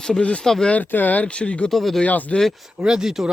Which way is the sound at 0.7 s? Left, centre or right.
Left.